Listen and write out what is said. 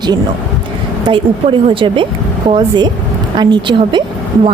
চিহ্ন, তাই উপরে হয়ে যাবে কজ এ আর নিচে হবে 1।